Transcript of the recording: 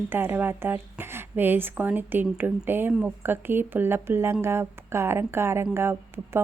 తర్వాత వేసుకొని తింటుంటే ముక్కకి పుల్ల పుల్లంగా, కారం కారంగా, ఉప్పు.